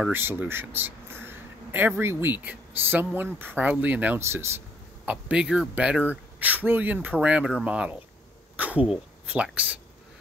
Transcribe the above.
Solutions. Every week, someone proudly announces a bigger, better, trillion parameter model. Cool, flex.